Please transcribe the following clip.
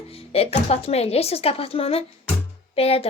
Qapatma eləyir. Siz qapatmanı belə də.